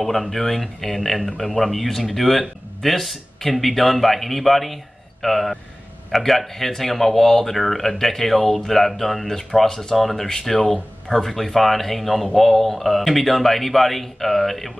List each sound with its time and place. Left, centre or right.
0.0 s a man's voice: centre
10.5 s speech: left
11.1 s a man's voice: centre